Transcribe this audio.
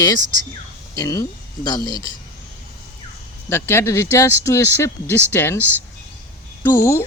Rest in the lake. The cat retires to a safe distance to